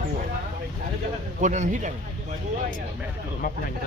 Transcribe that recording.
Quân ăn hít anh. Móc nhanh.